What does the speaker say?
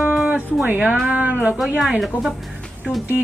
สวยอ่ะแล้วก็ใหญ่แล้วก็แบบดูดี